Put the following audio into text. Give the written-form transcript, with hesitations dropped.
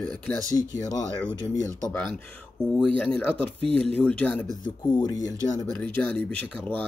كلاسيكي رائع وجميل طبعا، ويعني العطر فيه اللي هو الجانب الذكوري، الجانب الرجالي بشكل رائع.